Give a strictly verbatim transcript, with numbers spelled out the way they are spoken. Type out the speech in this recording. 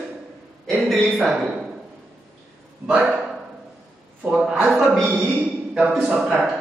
End relief angle. But for alpha B E, you have to subtract.